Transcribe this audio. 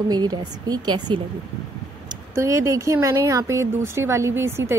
मेरी रेसिपी कैसी लगी। तो ये देखिए, मैंने यहाँ पे दूसरी वाली भी इसी